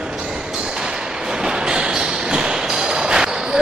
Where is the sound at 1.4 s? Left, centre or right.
Centre.